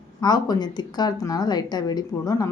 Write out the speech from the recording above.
மாவு கொஞ்சம் திக்காக இருக்கிறதுனால லைட்டாக வெடிப்பு விடும். நம்ம.